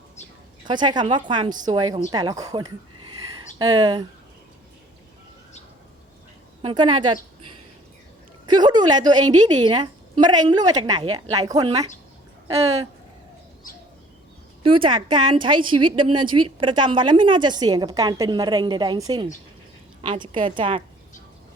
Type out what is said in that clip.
เขาใช้คำว่าความซวยของแต่ละคน เออ มันก็น่าจะ คือเขาดูแลตัวเองดีๆนะมะเร็งไม่รู้มาจากไหนอะหลายคนไหม เออ ดูจากการใช้ชีวิตดำเนินชีวิตประจำวันแล้วไม่น่าจะเสี่ยงกับการเป็นมะเร็งใดๆทั้งสิ้น อาจจะเกิดจาก